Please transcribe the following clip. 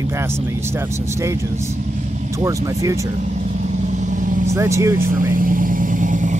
Past some of these steps and stages towards my future. So that's huge for me.